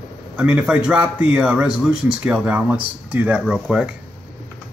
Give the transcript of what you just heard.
I mean, if I drop the resolution scale down, let's do that real quick.